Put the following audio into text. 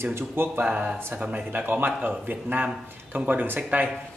Trường Trung Quốc và sản phẩm này thì đã có mặt ở Việt Nam thông qua đường xách tay.